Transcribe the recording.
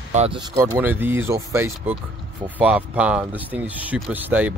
I just got one of these off Facebook for £5. This thing is super stable.